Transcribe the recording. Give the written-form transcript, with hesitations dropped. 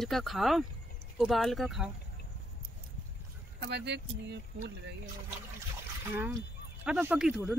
का खाओ, उबाल का खाओ। अब देख ये फूल रही है। हाँ अब पकी थोड़ा।